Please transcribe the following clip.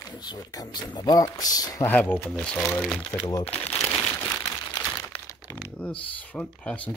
Here's what comes in the box. I have opened this already. Take a look. This front passenger.